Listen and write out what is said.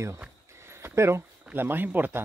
Pero la más importante.